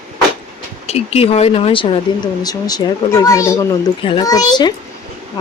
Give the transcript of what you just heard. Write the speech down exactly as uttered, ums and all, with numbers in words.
কি কি হয় না হয় সারাদিন তোমাদের সঙ্গে শেয়ার করবো। এখানে দেখো নন্দু খেলা করছে।